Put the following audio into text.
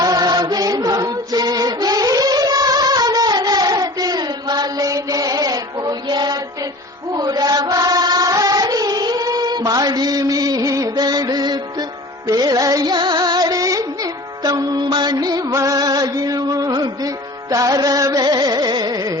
மடி மீதெடுத்து விளையாடி நித்தம் மணிவாயில் ஊட்டி தரவே.